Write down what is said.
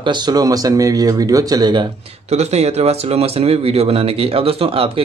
आपका slow motion में ये वीडियो चलेगा। तो दोस्तों ये तो बात स्लो मोशन में वीडियो बनाने की। अब दोस्तों आपके